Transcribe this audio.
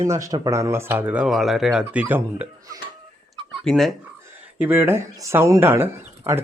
നഷ്ടപ്പെടാനുള്ള സാധ്യത വളരെ അധികമുണ്ട്. പിന്നെ ഇവയുടെ സൗണ്ടാണ് അടുത്ത.